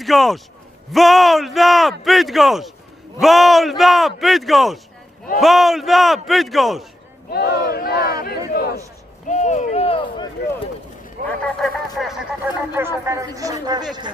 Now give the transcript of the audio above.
Bydgoszcz! Wolna Bydgoszcz! Wolna Bydgoszcz! Wolna Bydgoszcz! Nie tylko Bydgoszcz, nie tylko Bydgoszcz.